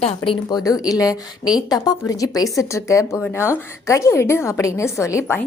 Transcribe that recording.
அப்படின்னு போது, இல்லை நீ தப்பா புரிஞ்சு பேசிட்டு இருக்க, போனா கையை எடு அப்படின்னு சொல்லி.